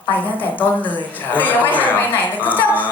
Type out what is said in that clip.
ไปตั้งแต่ต้นเลย ใช่ คือยังไม่ทันไปไหนเลยก็จะ